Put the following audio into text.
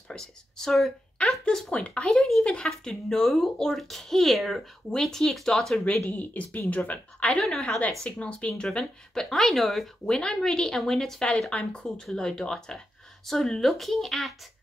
Process. So at this point, I don't even have to know or care where TX data ready is being driven. I don't know how that signal's being driven, but I know when I'm ready and when it's valid, I'm cool to load data. So looking at